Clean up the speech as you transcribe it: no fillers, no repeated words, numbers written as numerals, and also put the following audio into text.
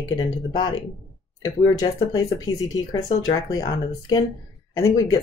It into the body. If we were just to place a PZT crystal directly onto the skin, I think we'd get